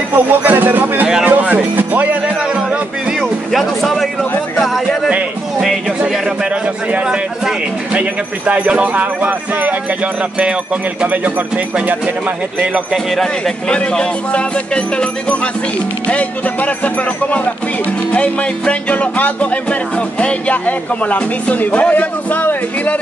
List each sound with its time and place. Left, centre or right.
0.1 s speech: right
1.2 s music: right
3.2 s music: centre
6.9 s speech: centre
11.0 s speech: right
12.9 s a man's voice: centre
13.7 s music: centre